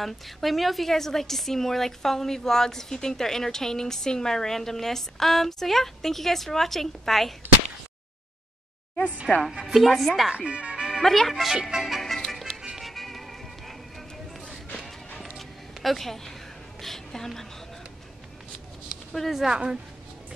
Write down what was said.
Let me know if you guys would like to see more like follow me vlogs, if you think they're entertaining, seeing my randomness. So yeah, thank you guys for watching. Bye. Fiesta. Fiesta. Mariachi. Mariachi. Okay, found my mama. What is that one?